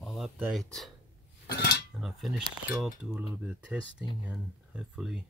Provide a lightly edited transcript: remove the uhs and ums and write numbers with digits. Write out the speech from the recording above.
I'll update when I finish the job, do a little bit of testing, and hopefully